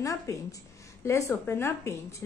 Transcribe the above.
A pinch. Let's open a pinch.